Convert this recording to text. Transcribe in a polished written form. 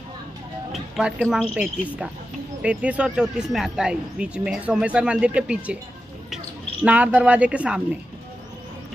Ward क्रमांक 35 का, 35 और 34 में आता है, बीच में सोमेश्वर मंदिर के पीछे, नाहर दरवाजे के सामने।